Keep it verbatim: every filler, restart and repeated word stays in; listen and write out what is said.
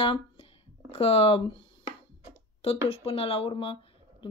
Că totuși până la urmă.